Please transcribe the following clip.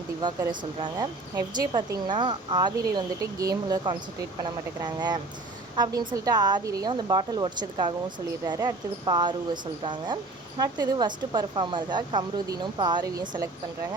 திவாகரை சொல்கிறாங்க. எஃப்ஜே பார்த்திங்கன்னா ஆதிரை வந்துட்டு கேமில் கான்சன்ட்ரேட் பண்ண மாட்டேங்கிறாங்க அப்படின்னு சொல்லிட்டு ஆதிரையும் அந்த பாட்டில் உடச்சதுக்காகவும் சொல்லிடுறாரு. அடுத்தது பாருவை சொல்கிறாங்க. அடுத்தது ஃபஸ்ட்டு பர்ஃபார்மராக கம்ருதீனும் பாருவையும் செலக்ட் பண்ணுறாங்க.